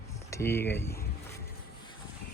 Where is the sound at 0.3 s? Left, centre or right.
Centre.